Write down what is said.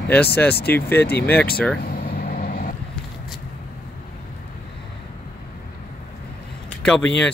SS250 mixer. A couple units.